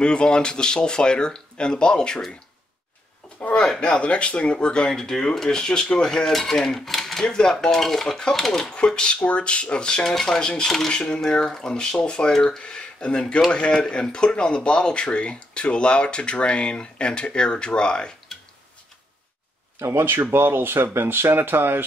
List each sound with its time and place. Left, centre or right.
0.0 s speech: centre
3.4 s speech: centre
19.8 s speech: right